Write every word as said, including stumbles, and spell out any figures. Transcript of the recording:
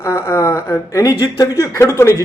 એની જીત થવી જોઈએ, ખેડૂતોની જીત.